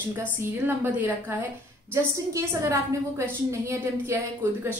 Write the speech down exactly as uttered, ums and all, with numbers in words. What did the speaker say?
का serial number दे रखा है। Just in case अगर आपने वो क्वेश्चन नहीं अटेम्प्ट किया है, कोई भी क्वेश्चन।